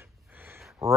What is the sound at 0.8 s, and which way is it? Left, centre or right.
Speech, centre.